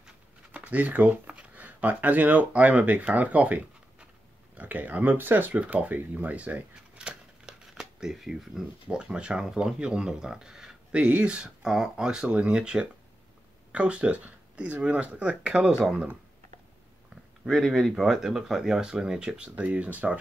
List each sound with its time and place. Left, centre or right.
0.5 s speech: right
5.6 s speech: right
6.7 s scissors: centre
7.8 s speech: centre
8.8 s speech: centre
11.6 s speech: centre
12.3 s speech: right
17.5 s speech: centre; by 20.2 s right